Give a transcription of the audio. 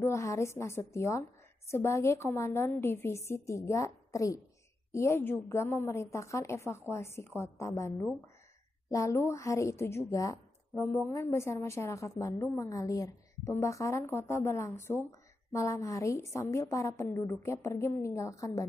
Haris Nasution sebagai Komandan Divisi 3 TRI. Ia juga memerintahkan evakuasi kota Bandung. Lalu hari itu juga, rombongan besar masyarakat Bandung mengalir. Pembakaran kota berlangsung malam hari sambil para penduduknya pergi meninggalkan Bandung.